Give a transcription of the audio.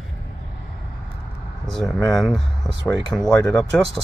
Zoom in, this way you can light it up just a